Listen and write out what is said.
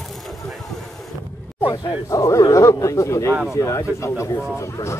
Oh, there we go. 1980s, yeah, I just hold it here since I'm trying.